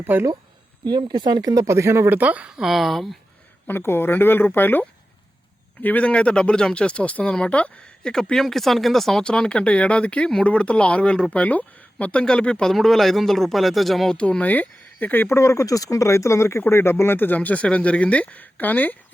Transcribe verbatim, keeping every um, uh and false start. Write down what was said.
రూపాయలు. పిఎం కిసాన్ కింద పదిహేను విడత ఆ, మనకు రెండు వేల రూపాయలు. ఈ విధంగా అయితే డబ్బులు జమ చేస్తూ వస్తుందన్నమాట. ఇక పిఎం కిసాన్ కింద సంవత్సరానికి అంటే ఏడాదికి మూడు విడతల్లో ఆరు వేల రూపాయలు, మొత్తం కలిపి పదమూడు వేల ఐదు వందల రూపాయలు అయితే జమ అవుతూ ఉన్నాయి. ఇక ఇప్పటి వరకు చూసుకుంటే రైతులందరికీ కూడా ఈ డబ్బులను అయితే జమ చేసేయడం జరిగింది. కానీ.